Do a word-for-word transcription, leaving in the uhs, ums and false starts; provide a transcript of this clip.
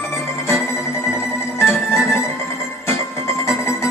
(no speech)